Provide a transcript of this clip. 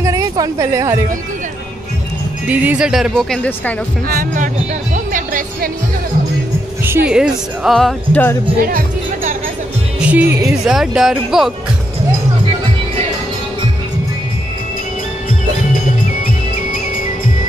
करेंगे कौन पहले हारेगा। दीदी is a डरपोक in this kind of things. I am not डरपोक, मैं ड्रेस में नहीं हूँ। She is a डरपोक। हर चीज में डरना सब। She is a डरपोक।